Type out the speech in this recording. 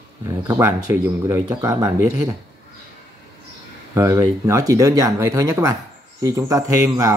Các bạn sử dụng cái đấy chắc các bạn biết hết rồi. Rồi vậy nó chỉ đơn giản vậy thôi nhé các bạn. Khi chúng ta thêm vào.